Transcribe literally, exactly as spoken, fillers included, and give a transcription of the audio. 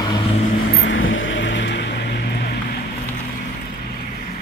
(no speech)